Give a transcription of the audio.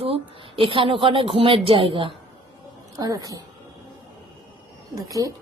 এখানে ওখানে ঘুমের জায়গা। দেখি দেখি।